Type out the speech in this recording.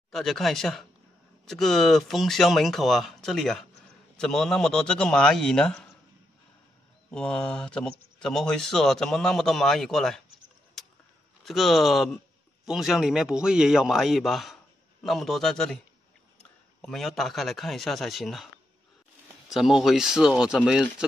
大家看一下，这个蜂箱门口啊，这里啊，怎么那么多这个蚂蚁呢？哇，怎么回事哦？怎么那么多蚂蚁过来？这个蜂箱里面不会也有蚂蚁吧？那么多在这里，我们要打开来看一下才行啊。怎么回事哦？怎么这